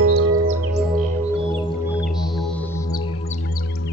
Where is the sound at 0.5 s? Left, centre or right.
Right.